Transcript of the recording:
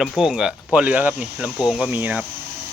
ลำโพงก็พอเหลือครับนี่ลำโพงก็มีนะครับ